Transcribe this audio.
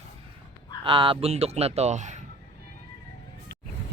bundok na to.